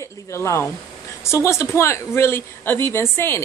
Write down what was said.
Leave it alone. So what's the point really of even saying it?